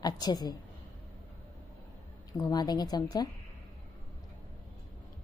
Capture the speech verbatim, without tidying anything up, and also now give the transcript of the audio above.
अच्छे से घुमा देंगे चमचा।